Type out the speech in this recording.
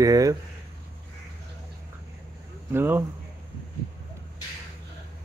Have. No.